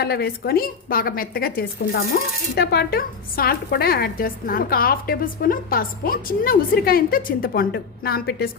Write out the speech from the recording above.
అలా వేసుకొని బాగా మెత్తగా చేసుకుందాము. దీంతో పాటు సాల్ట్ కూడా యాడ్ చేస్తున్నాను. ఒక half table spoon పసుపు, చిన్న ఉసిరికాయ అంత చింతపండు నానపెట్టేసుకుని.